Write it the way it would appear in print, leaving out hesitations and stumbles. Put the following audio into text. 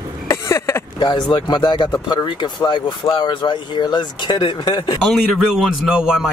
Guys, look, my dad got the Puerto Rican flag with flowers right here. Let's get it, man. Only the real ones know why my